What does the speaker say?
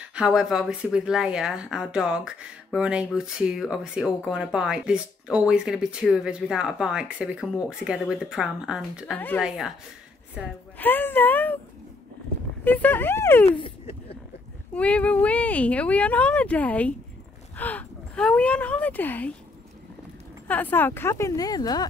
However, obviously with Leia, our dog, we're unable to obviously all go on a bike. There's always going to be two of us without a bike, so we can walk together with the pram and Leia. So hello! Is that us? Where are we? Are we on holiday? Are we on holiday? That's our cabin there, look.